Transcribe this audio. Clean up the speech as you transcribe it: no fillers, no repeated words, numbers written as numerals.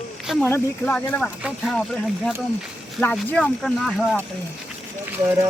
તો મને બીક લાગે એટલે વાતો થાય આપણે હંગા તો આમ લાગજે આમ કે ના હોય આપણે.